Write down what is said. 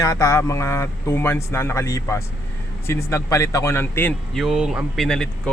Yata mga 2 months na nakalipas since nagpalit ako ng tint. Yung ang pinalit ko.